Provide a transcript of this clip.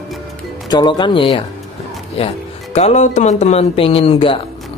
colokannya ya. Ya, kalau teman-teman pengen nggak